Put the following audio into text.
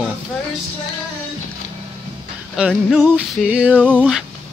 A new feel.